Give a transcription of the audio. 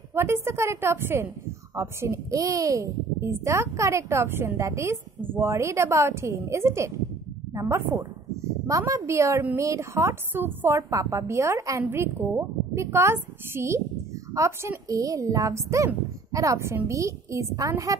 What is the correct option? Option A is the correct option, that is worried about him, isn't it? Number 4. Mama Bear made hot soup for Papa Bear and Rico because she, option A, loves them, and option B is unhappy.